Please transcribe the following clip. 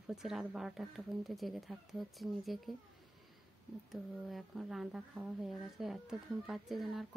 হচ্ছে, রাত 12টা 1টা পর্যন্ত জেগে থাকতে হচ্ছে নিজেকে। তো এখন রাঁধা খাওয়া হয়ে গেছে, এত ঘুম পাচ্ছে যেন আর।